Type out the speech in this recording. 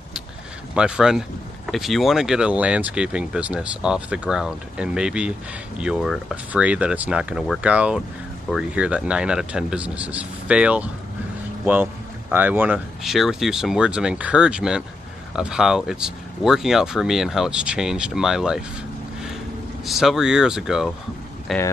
My friend, if you want to get a landscaping business off the ground and maybe you're afraid that it's not going to work out, or you hear that 9 out of 10 businesses fail, well, I want to share with you some words of encouragement of how it's working out for me and how it's changed my life. Several years ago, and